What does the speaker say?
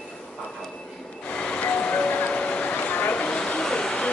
来宾。